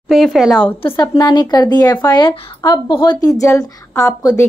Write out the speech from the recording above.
पे फैलाओ। तो सपना ने कर दी एफआईआर। अब बहुत ही जल्द आपको।